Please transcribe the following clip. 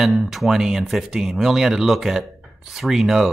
10, 20, and 15. We only had to look at 3 nodes.